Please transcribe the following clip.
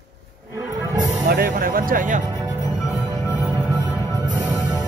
Ở đây con này vẫn chạy nhá.